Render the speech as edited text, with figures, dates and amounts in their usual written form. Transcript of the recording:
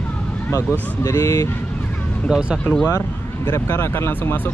Bagus, jadi nggak usah keluar, GrabCar akan langsung masuk.